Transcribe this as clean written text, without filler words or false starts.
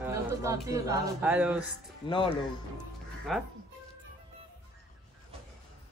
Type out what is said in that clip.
हाय दोस्त। 9 लोग। हाँ।